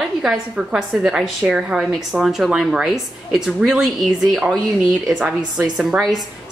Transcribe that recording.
A lot of you guys have requested that I share how I make cilantro lime rice. It's really easy. All you need is obviously some rice,